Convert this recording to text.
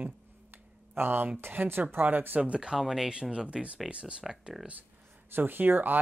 Tensor products of the combinations of these basis vectors. So here I